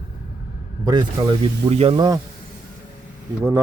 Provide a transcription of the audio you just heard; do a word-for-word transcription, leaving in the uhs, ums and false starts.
Бризкали від бур'яна, і вона.